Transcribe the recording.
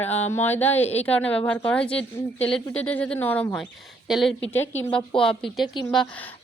ময়দা এই কারণে ব্যবহার করা হয় যে তেলের পিঠেটা যাতে নরম হয়। তেলের পিঠে কিংবা পোয়া পিঠে কিংবা।